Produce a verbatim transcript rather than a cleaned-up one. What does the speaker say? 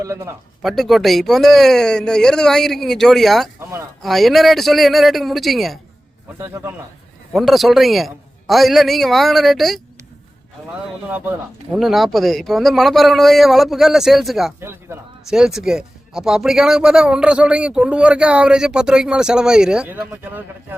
பட்டுக்கோட்டை. இப்போ வந்து இந்த எருது வாங்கியிருக்கீங்க ஜோடியா? ஆ, என்ன ரேட்டு சொல்லி என்ன ரேட்டுக்கு முடிச்சீங்க? ஒன்றரை சொல்கிறீங்க. ஆ, இல்லை, நீங்கள் வாங்கின ரேட்டு? ஒன்று நாற்பது. இப்போ வந்து மணப்பாறை கொண்டு போய் வளர்ப்புக்கா இல்லை சேல்ஸுக்கா? சேல்ஸுக்கு. அப்போ அப்படி கணக்கு பார்த்தா ஒன்றரை சொல்கிறீங்க, கொண்டு போகிறக்கே ஆவரேஜ் பத்து ரூபாய்க்கு மேலே செலவாயிரு.